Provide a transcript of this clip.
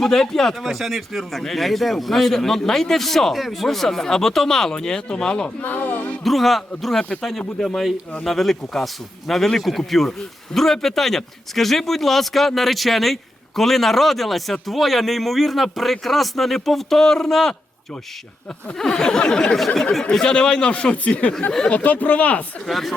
Буде п'ятка? Та ся нич не розуміє. Найде, ну, найде всьо. Ну, всьо. Або то мало, ні? То мало. Мало. Друге питання буде май на велику касу, на велику купюру. Друге питання. Скажи, будь ласка, наречений, коли народилася твоя неймовірна, прекрасна, неповторна тьоща? Тетяна Іванівна в шоці. Ото про вас.